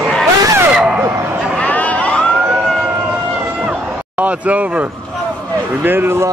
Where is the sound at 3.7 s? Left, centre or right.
Centre.